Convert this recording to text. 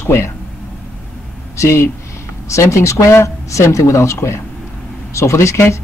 Square. See, same thing square, same thing without square. So for this case,